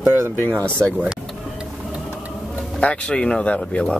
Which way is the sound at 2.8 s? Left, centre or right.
Left.